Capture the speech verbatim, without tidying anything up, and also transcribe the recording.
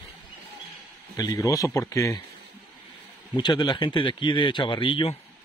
Peligroso porque mucha de la gente de aquí de Chavarrillo.